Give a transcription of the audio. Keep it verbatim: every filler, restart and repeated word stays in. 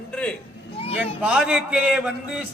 என்று என் பாதத்திலே வந்து.